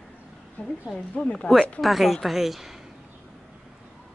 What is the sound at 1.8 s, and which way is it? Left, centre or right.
Speech, centre.